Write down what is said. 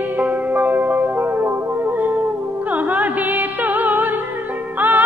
কাঁদে তোর।